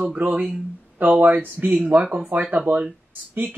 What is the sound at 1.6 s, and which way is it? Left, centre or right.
Speech, centre.